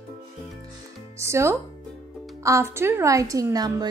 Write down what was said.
So, after writing number